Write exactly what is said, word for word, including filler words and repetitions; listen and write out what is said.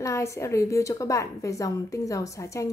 Lai sẽ review cho các bạn về dòng tinh dầu sả chanh.